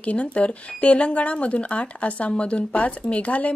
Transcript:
नंतर तेलंगणामधून 8, आसाममधून 5, मेघालय.